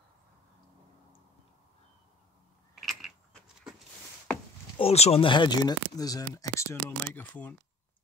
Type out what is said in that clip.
Also on the head unit there's an external microphone.